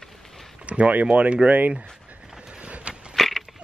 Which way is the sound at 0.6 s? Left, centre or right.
Right.